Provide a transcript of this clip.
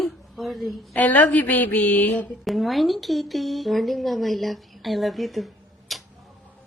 Morning. I love you, baby. Good morning, Katie. Morning, Mama. I love you. I love you too.